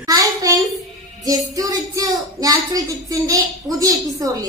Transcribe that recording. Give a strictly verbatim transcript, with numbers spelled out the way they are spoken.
Hi friends, Just Rich Natural ടിപ്സിന്റെ പുതിയ എപ്പിസോഡിലേക്ക്.